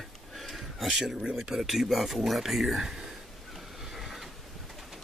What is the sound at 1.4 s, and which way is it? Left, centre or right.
Speech, centre.